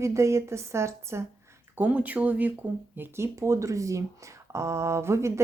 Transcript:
Віддаєте серце, якому чоловіку, якій подрузі. Ви віддаєте.